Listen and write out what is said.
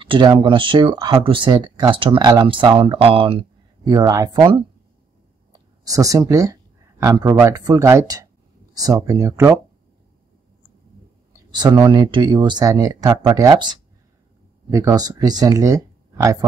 Today I'm gonna show you how to set custom alarm sound on your iPhone. So simply I'm provide full guide. So open your clock. So no need to use any third-party apps because recently iPhone